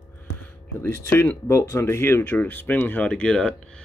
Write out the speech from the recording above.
Got these two bolts under here which are extremely hard to get at.